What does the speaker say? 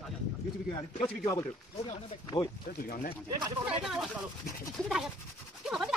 यो चिबी क्यों बोलते हो? ओए।